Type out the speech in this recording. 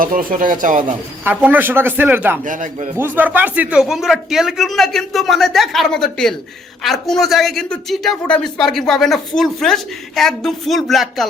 1700 টাকা চাওয়া দাম। আর 1500 টাকা সেলের দাম। দেন একবারে। বুঝবার পারছি তো বন্ধুরা, টেলগুলো না কিন্তু মানে দেখার মতো টেল, আর কোনো জায়গায় কিন্তু চিটা ফোটা মিস পার্কিং পাবে না, ফুল ফ্রেশ, একদম full black colour.